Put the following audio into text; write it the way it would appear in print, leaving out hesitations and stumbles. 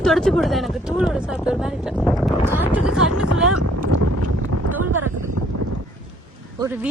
தொடச்சு போடுது எனக்கு. தூளோட சாப்பிட்டு ஒரு மாதிரி இல்லை. காற்றுக்கு கண்ணுக்குள்ள தூள் பறக்குது. ஒரு.